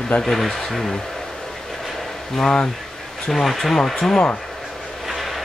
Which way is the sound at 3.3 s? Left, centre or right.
Centre.